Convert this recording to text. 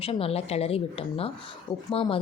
நல்லா கிளறி விட்டோம்னா உப்புமா மாதிரி.